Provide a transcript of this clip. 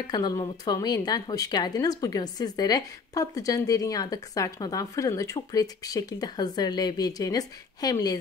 Kanalıma, mutfağıma yeniden hoş geldiniz. Bugün sizlere patlıcanı derin yağda kızartmadan fırında çok pratik bir şekilde hazırlayabileceğiniz hem